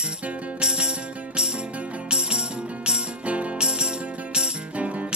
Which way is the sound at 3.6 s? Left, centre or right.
Right.